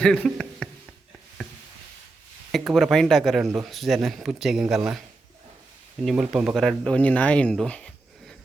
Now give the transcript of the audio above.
ನೆಕ್ಕ್ ಪೂರ ಪೈಂಟ್ ಹಾಕರೆ ಉಂಡು ಸುಜನ ಪುಚ್ಚೆಗ್ ಎಂಕಲ್ನ. ಒಂಜಿ ಮುಲ್ಪ ಬೊಕ ರಡ್ಡ್ ಒಂಜಿ ನಾಯಿ ಉಂಡು.